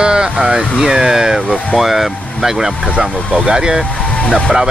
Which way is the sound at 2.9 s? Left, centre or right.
Centre.